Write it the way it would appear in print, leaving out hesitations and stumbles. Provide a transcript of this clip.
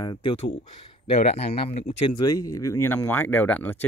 Tiêu thụ đều đặn hàng năm cũng trên dưới, ví dụ như năm ngoái đều đặn là trên.